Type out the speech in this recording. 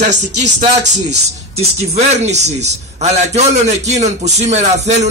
Αστικής τάξης, της κυβέρνησης, αλλά και όλων εκείνων που σήμερα θέλουν.